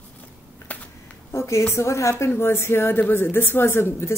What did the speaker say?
Okay, so what happened was here, this was